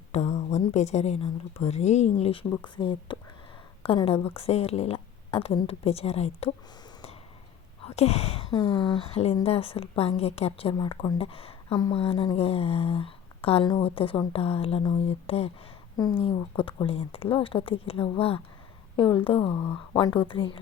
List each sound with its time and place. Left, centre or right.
0.1 s a woman's voice: left
7.9 s a woman's voice: left